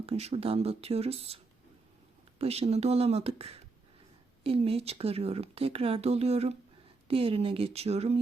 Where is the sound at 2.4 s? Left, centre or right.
Right.